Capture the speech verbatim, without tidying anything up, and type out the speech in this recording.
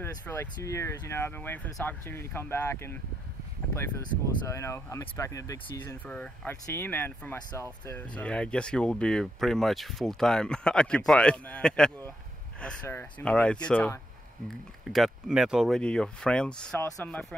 This for like two years, you know, I've been waiting for this opportunity to come back and play for the school. So, you know, I'm expecting a big season for our team and for myself too. So. Yeah, I guess you will be pretty much full time occupied. So, man. I think we'll, yes, sir. All right, so time. Got met already your friends? Saw some of my friends.